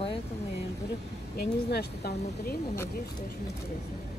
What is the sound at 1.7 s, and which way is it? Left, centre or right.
Speech, left.